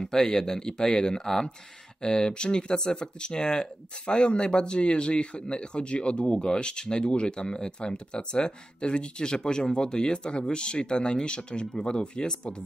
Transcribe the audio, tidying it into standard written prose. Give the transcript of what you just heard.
P1 i P1A. Przy nich prace faktycznie trwają najbardziej, jeżeli chodzi o długość, najdłużej tam trwają te prace. Też widzicie, że poziom wody jest trochę wyższy i ta najniższa część bulwarów jest pod